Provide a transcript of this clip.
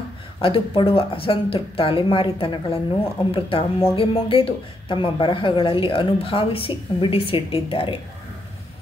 ಅದು ಪಡುವ ಅಸಂತೃಪ್ತ ಅಲೆಮಾರಿತನಗಳನ್ನು ಅಮೃತ ಮೊಗೆ ಮೊಗೆದು ತಮ್ಮ ಬರಹಗಳಲ್ಲಿ ಅನುಭಾವಿಸಿ ಬಿಡಿಸಿಟ್ಟಿದ್ದಾರೆ.